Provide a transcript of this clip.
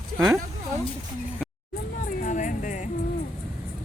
ഏ? അറിയണ്ടേ?